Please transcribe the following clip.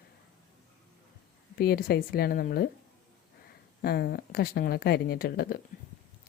അപ്പോൾ ഈ ഒരു സൈസിലാണ് നമ്മൾ കഷ്ണങ്ങളൊക്കെ അരിഞ്ഞിട്ടുള്ളത്.